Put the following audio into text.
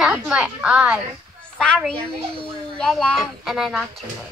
Not my eye. Sorry. And I knocked your nose.